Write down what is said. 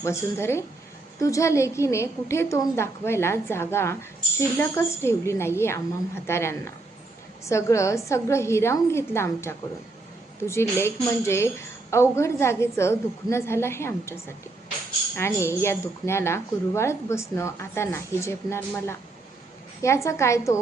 वसुंधरे, तुझ्या लेकीने कुठे तोंड दाखवायला जागा शिल्लकच ठेवली नाहीये आम्हा म्हाताऱ्यांना. सगळं सगळं हिरावून घेतलं आमच्याकडून. तुझी लेक म्हणजे अवघड जागेचं दुखणं झालं आहे आमच्यासाठी. आणि या दुखण्याला कुरवाळत बसणं आता नाही झेपणार मला. याचा काय तो.